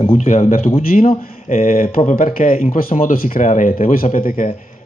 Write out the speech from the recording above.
Alberto Guggino, proprio perché in questo modo si crea rete. Voi sapete che